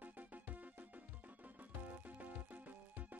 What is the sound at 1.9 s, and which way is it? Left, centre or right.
Music, right.